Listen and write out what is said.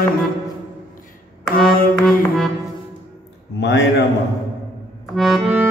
આવી માયરામાં.